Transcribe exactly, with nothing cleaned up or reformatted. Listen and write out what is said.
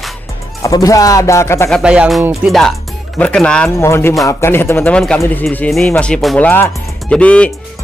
Apabila ada kata-kata yang tidak berkenan, mohon dimaafkan ya teman-teman. Kami di sini masih pemula. Jadi.